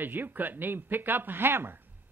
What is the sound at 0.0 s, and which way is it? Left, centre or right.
Speech, right.